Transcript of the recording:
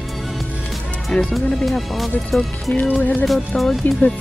And this one's gonna be half off. It's so cute. Her little doggy.